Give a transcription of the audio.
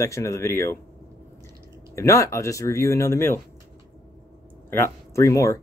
Section of the video. If not, I'll just review another meal. I got 3 more.